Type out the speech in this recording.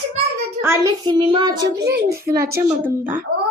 Anne, simimi açabilir misin? Açamadım da.